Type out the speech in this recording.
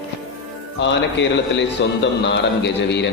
ആന കേരളത്തിലെ സ്വന്തം നാടൻ ഗജവീരൻ.